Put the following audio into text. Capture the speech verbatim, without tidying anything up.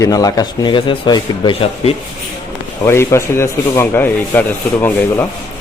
Original আকাশমণি গাছের ছয় ফিট বাই সাত ফিট। আবার এই পাশে যে ছোটো পাঙ্খা, এই কাঠের ছোটো পাঙ্খা এগুলো।